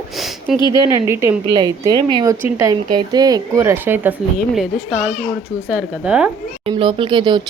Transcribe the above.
ఇంక ఇదేనండి టెంపుల్ అయితే. మేము వచ్చిన టైంకి అయితే ఎక్కువ రష్ అయితే అసలు ఏం లేదు. స్టాల్స్ కూడా చూసారు కదా. మేము లోపలికి అయితే.